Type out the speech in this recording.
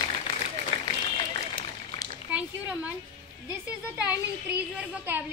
Thank you, Raman. This is the time increase your vocabulary.